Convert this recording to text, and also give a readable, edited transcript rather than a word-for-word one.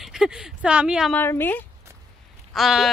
তো আমি, আমার মেয়ে আর।